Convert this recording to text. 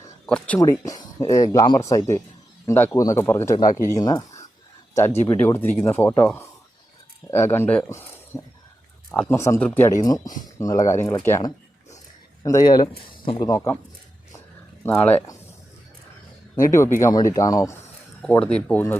കുറച്ചും കൂടി ഗ്ലാമറസ് ആയിട്ട് ഉണ്ടാക്കൂ എന്നൊക്കെ പറഞ്ഞിട്ട് ഉണ്ടാക്കിയിരിക്കുന്ന ChatGPT കൊടുത്തിരിക്കുന്ന ഫോട്ടോ കണ്ട് ആത്മസംതൃപ്തി അടയുന്നു എന്നുള്ള കാര്യങ്ങളൊക്കെയാണ്. എന്തായാലും നമുക്ക് നോക്കാം, നാളെ നീട്ടിവെപ്പിക്കാൻ വേണ്ടിയിട്ടാണോ കോടതിയിൽ പോകുന്നത്.